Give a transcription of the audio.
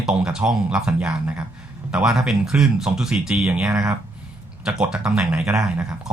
ตรงกับช่องรับสัญญาณนะครับ แต่ว่าถ้าเป็นคลื่น 2.4G อย่างเงี้ยนะครับ จะกดจากตำแหน่งไหนก็ได้นะครับ